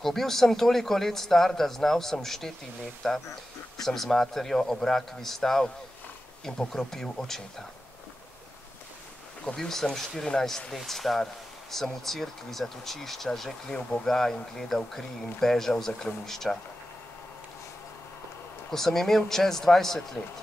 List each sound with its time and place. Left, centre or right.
0.0 s a man's voice: centre
9.5 s a man's voice: centre
18.7 s speech: centre